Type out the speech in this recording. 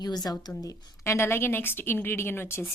Use అవుతుంది. And అలాగే next ingredient వచ్చేసి